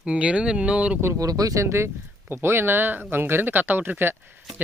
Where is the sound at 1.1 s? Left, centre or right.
Right.